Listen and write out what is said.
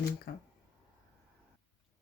Ninka.